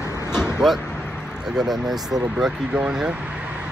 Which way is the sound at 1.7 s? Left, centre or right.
Right.